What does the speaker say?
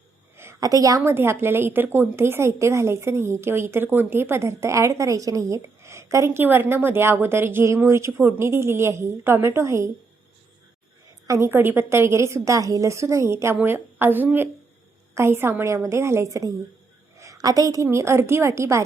आता यामध्ये आपल्याला इतर कोणतंही साहित्य घालायचं नाही किंवा इतर कोणतेही पदार्थ ॲड करायचे नाही आहेत, कारण की वरणामध्ये अगोदर जिरी मोहरीची फोडणी दिलेली आहे, टोमॅटो आहे आणि कढीपत्ता वगैरे सुद्धा आहे, लसूण आहे, त्यामुळे अजून काही सामान यामध्ये घालायचं नाही. आता इथे मी अर्धी वाटी बारीक.